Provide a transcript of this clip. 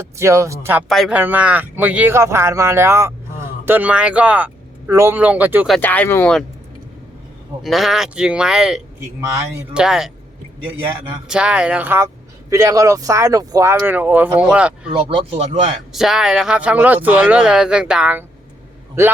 เจียวฉับไปผ่านมา เมื่อกี้ก็ผ่านมาแล้ว ต้นไม้ก็ล้มลงกระจุยกระจายไปหมดนะฮะกิ่งไม้ กิ่งไม้นี่ล้ม ใช่ เยอะแยะนะ ใช่นะครับ พี่แดงก็หลบซ้ายหลบขวาไปหน่อยโอ้ยผมก็ หลบรถสวนด้วย ใช่นะครับ ทั้งรถสวนรถอะไรต่างๆ